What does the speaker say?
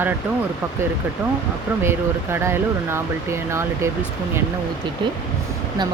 ஆறட்டும், ஒரு பக்கம் இருக்கட்டும். அப்புறம் வேறு ஒரு கடாயில் ஒரு 4 டேபிள் ஸ்பூன் எண்ணெய் ஊற்றிட்டு நம்ம.